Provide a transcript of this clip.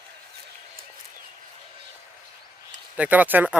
দেখতে পাচ্ছেন।